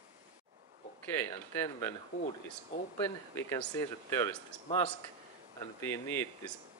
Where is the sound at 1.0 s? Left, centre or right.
Centre.